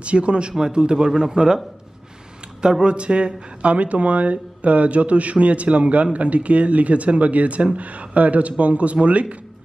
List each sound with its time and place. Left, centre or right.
0.0 s a man's voice: right
0.9 s a man's voice: centre
2.8 s speech: right
3.7 s speech: right